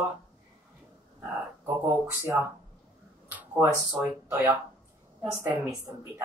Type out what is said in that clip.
Kokouksia, koesoittoja ja stemmisten pitämistä.